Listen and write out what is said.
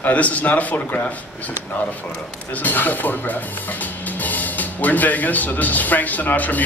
This is not a photograph. This is not a photo. This is not a photograph. We're in Vegas, so this is Frank Sinatra.